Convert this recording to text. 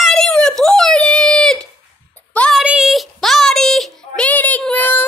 Body reported! Body! Body! Meeting room!